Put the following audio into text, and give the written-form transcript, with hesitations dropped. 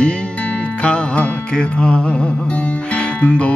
かけた。